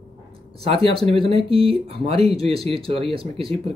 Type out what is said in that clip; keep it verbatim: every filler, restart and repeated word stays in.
साथ ही आपसे निवेदन है कि हमारी जो ये सीरीज चल रही है इसमें किसी प्रकार।